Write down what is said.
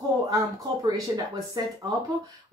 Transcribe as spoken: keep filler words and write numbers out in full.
Co- um, corporation that was set up.